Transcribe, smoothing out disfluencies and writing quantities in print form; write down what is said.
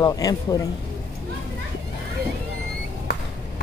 And pudding.